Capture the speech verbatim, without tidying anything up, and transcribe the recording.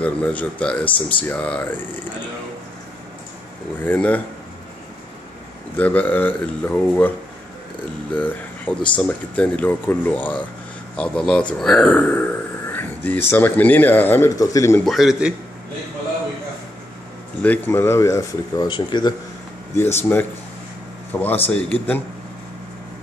ال manager بتاع S M C I. وهنا ده بقى اللي هو ال- حوض السمك التاني اللي هو كله ع- عضلات. دي سمك منين يا عامر؟ انت قلت لي من بحيرة إيه؟ Lake Malawi, Africa. Lake Malawi، Africa. عشان كده دي اسماك طبعها سيء جدا.